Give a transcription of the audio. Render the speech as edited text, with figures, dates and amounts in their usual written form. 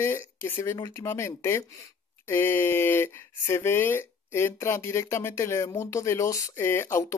Que se ven últimamente, entran directamente en el mundo de los automóviles.